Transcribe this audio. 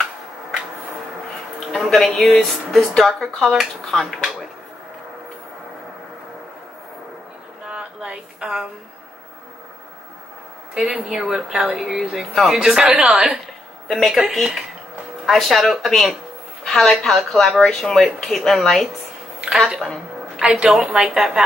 And I'm going to use this darker color to contour with. You do not like, they didn't hear what palette you're using. Oh, you just got it on. The Makeup Geek eyeshadow, I mean, highlight palette collaboration with Caitlin Lights. I don't like that palette.